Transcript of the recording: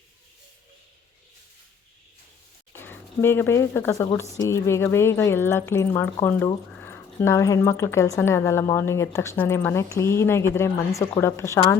ಬೇಗ ಬೇಗ ಕಸ ಗುಡಿಸಿ, ಬೇಗ ಬೇಗ ಎಲ್ಲ ಕ್ಲೀನ್ ಮಾಡಿಕೊಂಡು, ನಾವು ಹೆಣ್ಮಕ್ಳ ಕೆಲಸನೇ ಅದಲ್ಲ, ಮಾರ್ನಿಂಗ್ ಎದ್ದ ತಕ್ಷಣವೇ ಮನೆ ಕ್ಲೀನಾಗಿದ್ದರೆ ಮನಸ್ಸು ಕೂಡ ಪ್ರಶಾಂತ.